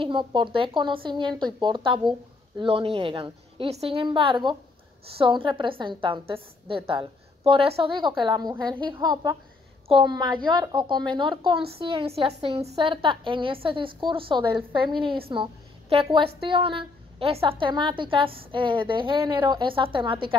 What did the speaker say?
Por desconocimiento y por tabú lo niegan. Y sin embargo, son representantes de tal. Por eso digo que la mujer hip hop, con mayor o con menor conciencia, se inserta en ese discurso del feminismo que cuestiona esas temáticas de género, esas temáticas.